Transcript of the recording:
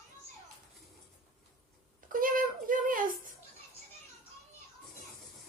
Tylko nie wiem, gdzie on jest.